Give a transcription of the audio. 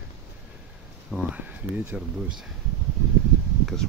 О, ветер, дождь.